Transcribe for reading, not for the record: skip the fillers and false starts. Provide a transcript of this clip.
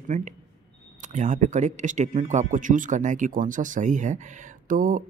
यहाँ पे correct statement को आपको चूज़ करना है कि कौन सा सही है। तो।